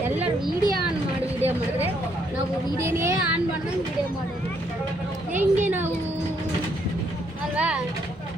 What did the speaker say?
ಎಲ್ಲರೂ video on ಮಾಡಿ video ಮಾಡಿದ್ರೆ, ನಾವು ವಿಡಿಯೋನೇ ಆನ್ ಮಾಡ್ದಂಗೆ ವಿಡಿಯೋ ಮಾಡೋದು ಹೆಂಗೆ ನಾವು, ಅಲ್ವಾ?